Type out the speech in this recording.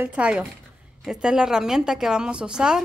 El tile. Esta es la herramienta que vamos a usar.